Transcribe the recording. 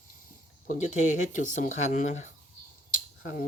ผมจะเทแค่จุดสำคัญนะ ข้าง